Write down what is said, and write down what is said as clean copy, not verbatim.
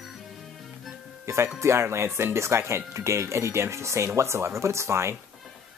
If I equip the Iron Lance, then this guy can't do any damage to Sane whatsoever, but it's fine.